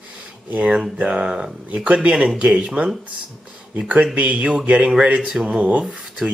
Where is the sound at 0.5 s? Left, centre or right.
Right.